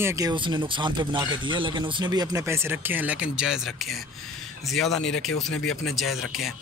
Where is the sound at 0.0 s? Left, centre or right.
Centre.